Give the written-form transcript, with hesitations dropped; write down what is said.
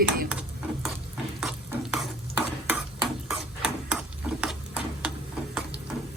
Vereyim.